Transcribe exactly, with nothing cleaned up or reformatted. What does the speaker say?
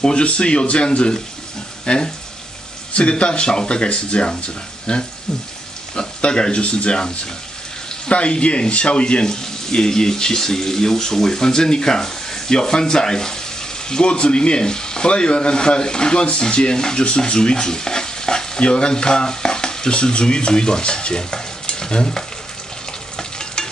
我就是有这样子，哎，这个大小大概是这样子的，哎，大概就是这样子的，大一点、小一点也也其实也也无所谓，反正你看，要放在锅子里面，后来要让它一段时间就是煮一煮，要让它就是煮一煮一段时间，嗯。